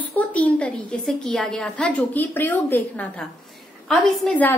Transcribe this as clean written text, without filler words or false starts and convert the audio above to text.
उसको तीन तरीके से किया गया था, जो कि प्रयोग देखना था। अब इसमें ज्यादा